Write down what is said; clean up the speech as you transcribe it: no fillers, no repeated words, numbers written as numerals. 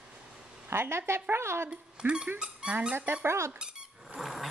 I love that frog. I love that frog.